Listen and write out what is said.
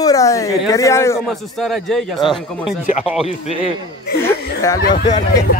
Quería algo. Cómo asustar a Jay, ya saben cómo hacer. Ya hoy sí.